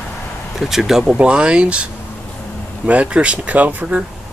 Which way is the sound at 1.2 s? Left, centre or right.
Centre.